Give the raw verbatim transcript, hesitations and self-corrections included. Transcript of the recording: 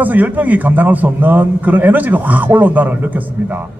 그래서 열병이 감당할 수 없는 그런 에너지가 확 올라온다는 걸 느꼈습니다.